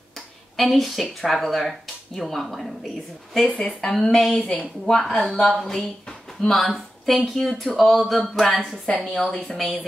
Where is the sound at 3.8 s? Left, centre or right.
Centre.